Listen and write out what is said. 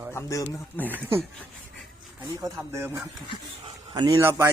ทำเดิมนะครับ อันนี้เขาทำเดิมครับ อันนี้เราไป